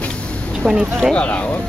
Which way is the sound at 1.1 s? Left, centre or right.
Left.